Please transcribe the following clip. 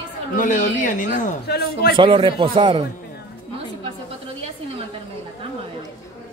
No le dolía ni nada. Solo un golpe. Solo reposar. No, si pasé 4 días sin levantarme de la cama, ¿verdad?